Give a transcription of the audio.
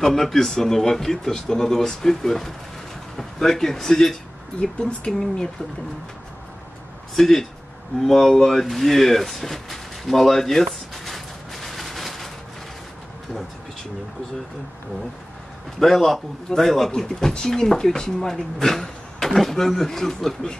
Там написано в Акита, что надо воспитывать. Так и сидеть. Японскими методами. Сидеть. Молодец. Молодец. На тебе печенинку за это. Вот. Дай лапу. Дай лапу. Какие-то печенинки очень маленькие. Да.